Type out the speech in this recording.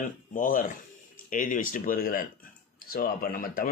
மோகர் எழுதி வச்சுட்டு போயிருக்கிறார். ஸோ அப்போ நம்ம தமிழ்.